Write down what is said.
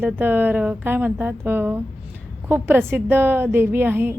तर काय म्हणतात, खूप प्रसिद्ध देवी आहे.